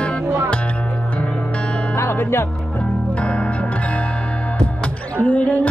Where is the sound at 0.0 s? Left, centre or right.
Left.